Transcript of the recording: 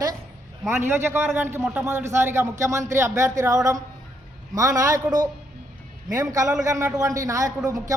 మా నియోజకవర్గానికి మొట్టమొదటిసారిగా ముఖ్యమంత్రి అభ్యర్థి రావడం, మా నాయకుడు, మేము కలలు కన్నటువంటి నాయకుడు.